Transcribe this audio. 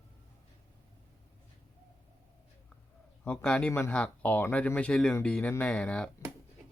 เพราะการที่มันหักออกน่าจะไม่ใช่เรื่องดีแน่ๆนะครับ